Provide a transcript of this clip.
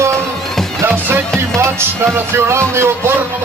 На всеки матч на националния отбор.